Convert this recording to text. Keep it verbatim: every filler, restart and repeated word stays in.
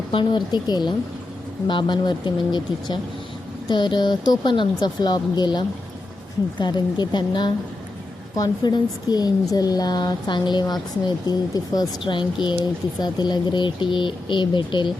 पप्पांवरती केला, बाबांवरती म्हणजे तिच्या, तर तो पण आमचा फ्लॉप गेला, कारण की त्यांना कॉन्फिडन्स की एंजलला चांगले मार्क्स मिळतील, ती फर्स्ट रँक येईल तिचा, तिला ग्रेड ए ए भेटेल.